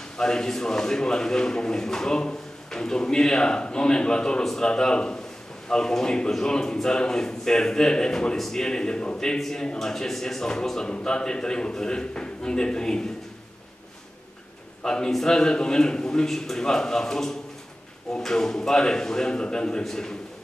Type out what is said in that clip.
A registrului agricol la nivelul Comunei Pârjol, întocmirea nomenclatorului stradal al Comunei Pârjol, înființarea unei perdele forestiere de protecție. În acest sens au fost adoptate trei hotărâri îndeplinite. Administrarea domeniului public și privat a fost o preocupare curentă pentru